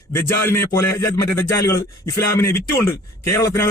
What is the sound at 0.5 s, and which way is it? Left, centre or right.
A man's voice, centre.